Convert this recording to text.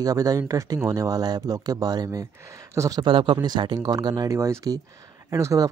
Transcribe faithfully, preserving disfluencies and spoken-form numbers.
काफ़ी ज़्यादा इंटरेस्टिंग होने वाला है ऐप लॉक के बारे में। तो सबसे पहले आपको अपनी सेटिंग ऑन करना है डिवाइस की, एंड उसके बाद।